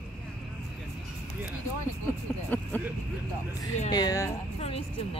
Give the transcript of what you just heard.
You don't want to go to the dogs. Yeah. Probably still.